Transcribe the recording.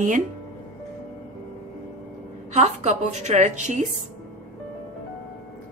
Onion, half cup of shredded cheese.